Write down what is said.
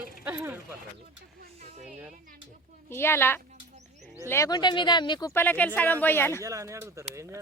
ఇయ్యాలా, లేకుంటే మీద మీ కుప్పలకెళ్ళి సగం పోయాలా. అని అడుగుతారు. ఏం?